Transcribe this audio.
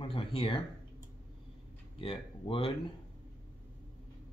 I'm gonna come here, get wood.